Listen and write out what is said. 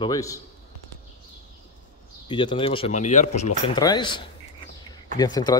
¿Lo veis? Y ya tendríamos el manillar, pues lo centráis, bien centrado.